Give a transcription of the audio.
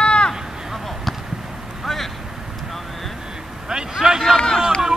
Ej, trzech na